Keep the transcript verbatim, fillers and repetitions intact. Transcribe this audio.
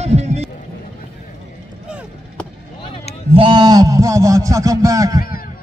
वाह वाह वाह, अच्छा कमबैक।